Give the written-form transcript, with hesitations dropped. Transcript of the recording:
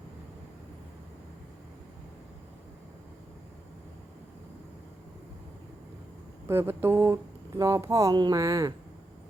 เปิดประตูรอพ่อมึงมา